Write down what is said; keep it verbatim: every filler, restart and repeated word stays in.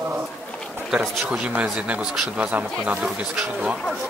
Teraz przechodzimy z jednego skrzydła zamku na drugie skrzydło.